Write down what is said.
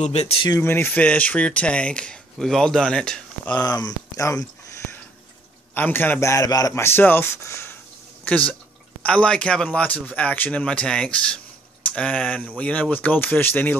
Little bit too many fish for your tank. We've all done it. I'm kind of bad about it myself because I like having lots of action in my tanks. And, well, you know, with goldfish, they need a